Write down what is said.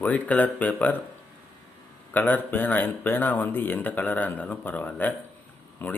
White colour paper, colour பேனா, பேனா வந்து எந்த கலராக இருந்தாலும் பரவாயில்ல.